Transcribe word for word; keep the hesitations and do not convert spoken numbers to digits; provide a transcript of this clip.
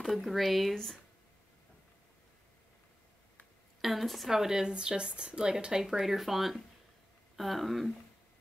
The grays. And this is how it is. It's just like a typewriter font. Um,